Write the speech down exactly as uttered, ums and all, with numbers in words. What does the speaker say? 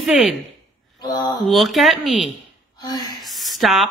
Ethan, look at me. Stop.